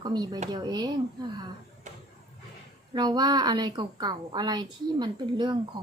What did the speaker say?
ก็มีใบเดียวเองนะคะ เราว่าอะไรเก่าๆ อะไรที่มันเป็นเรื่องของ